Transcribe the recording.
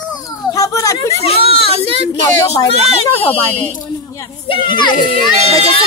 How about I push you? No, he'll bite it. You know he'll bite it. Yeah. But just.